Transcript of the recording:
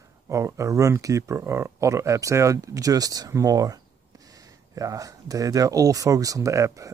or a Runkeeper or other apps. They are just more, yeah, they're all focused on the app.